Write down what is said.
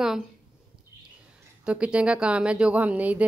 काम। तो किचन का काम है जो वो हमने इधर।